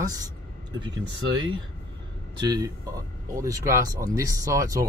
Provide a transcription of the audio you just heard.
If you can see, to all this grass on this side, it's all